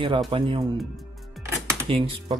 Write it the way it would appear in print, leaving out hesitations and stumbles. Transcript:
Hirapan yung hinge pag.